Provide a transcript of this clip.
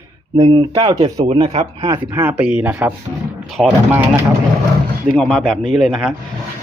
1970 นะครับ 55 ปีนะครับ ถอดออกมานะครับ ดึงออกมาแบบนี้เลยนะฮะ